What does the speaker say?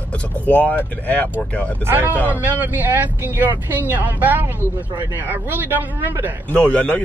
It's a quad and ab workout at the same time. I don't remember me asking your opinion on bowel movements right now. I really don't remember that. No, I know you.